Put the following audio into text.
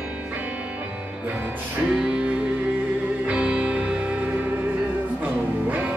That she's no.